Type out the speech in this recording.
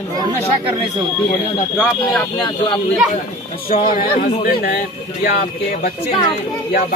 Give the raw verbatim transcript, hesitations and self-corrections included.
नशा करने से होती है। तो आपने अपने जो अपने शौहर हैं, हस्बैंड हैं, या आपके बच्चे हैं या।